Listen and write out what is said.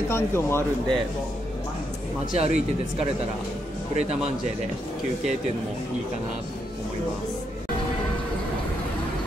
環境もあるんで、街歩いてて疲れたらプレタマンジェで休憩っていうのもいいかなと思います。